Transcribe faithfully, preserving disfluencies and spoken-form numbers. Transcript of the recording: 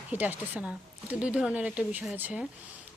হিটে আসতেছে না। তো দুই ধরনের একটা বিষয় আছে।